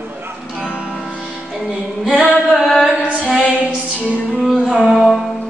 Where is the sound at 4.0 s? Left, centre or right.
Left.